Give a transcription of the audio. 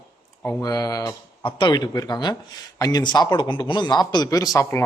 அவங்க அத்தா வீட்டுக்கு போயிருக்காங்க. அங்கே இந்த சாப்பாடு கொண்டு போகணும். 40 பேர் சாப்பிட்லாம்.